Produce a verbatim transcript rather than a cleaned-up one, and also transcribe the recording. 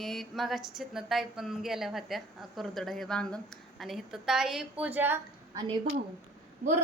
मगाशी तिथनं ताई पण गेल्या होत्या कुरदड हे बांधून. आणि इथं ताई, पूजा आणि भाऊ. बरोबर.